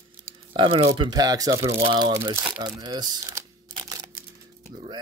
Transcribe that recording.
I haven't opened packs up in a while on this.